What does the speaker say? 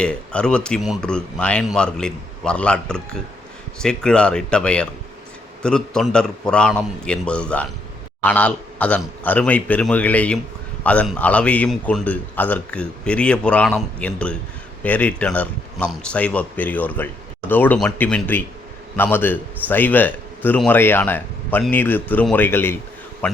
63 நாயன்மார்களின் வரலாற்றுக்கு சேக்கிழார் இட்ட பெயர் திருத்தொண்டர் புராணம் என்பதுதான். ஆனால் அதன் அருமை பெருமைகளையும் அதன் அளவையும் கொண்டு அதற்கு பெரிய புராணம் என்று பெயரிட்டனர் நம் சைவ பெரியோர்கள். அதோடு மட்டுமின்றி நமது சைவ திருமுறையான 12 திருமுறைகளில்.